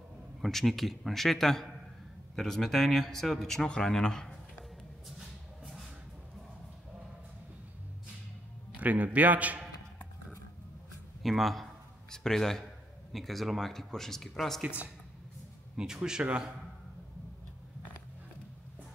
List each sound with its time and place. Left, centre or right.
0.4 s speech: centre
8.7 s a man's voice: right
11.2 s speech: centre
15.7 s a man's voice: centre